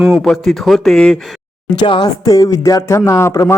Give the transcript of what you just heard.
उपस्थित होते. त्यांच्या हस्ते विद्यार्थ्यांना प्रमाण.